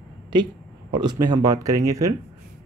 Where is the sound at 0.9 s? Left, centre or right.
Centre.